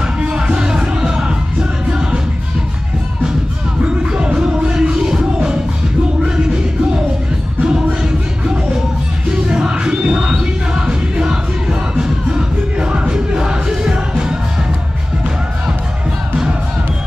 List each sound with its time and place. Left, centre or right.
0.2 s music: right
3.8 s music: right
9.3 s music: right